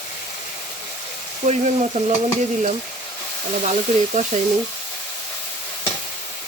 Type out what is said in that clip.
পরিমাণ মতন লবণ দিয়ে দিলাম। তাহলে ভালো করে কষাই নিই।